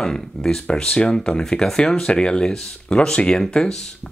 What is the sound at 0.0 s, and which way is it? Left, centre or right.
Speech, centre.